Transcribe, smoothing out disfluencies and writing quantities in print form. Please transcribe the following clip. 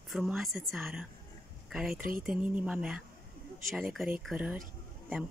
Frumoasă țară, care ai trăit în inima mea și ale cărei cărări le-am.